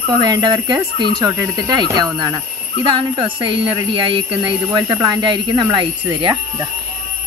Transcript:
ഇപ്പോൾ വേണ്ടവർക്ക് സ്ക്രീൻഷോട്ട് എടുത്തിട്ട് അയക്കാവുന്നതാണ്. ഇതാണ് കേട്ടോ സെയിലിന് റെഡി ആയേക്കുന്ന. ഇതുപോലത്തെ പ്ലാന്റ് ആയിരിക്കും നമ്മൾ അയച്ചു തരിക. ഇതാ.